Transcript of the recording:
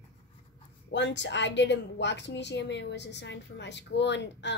Once I did a wax museum, and it was assigned for my school, and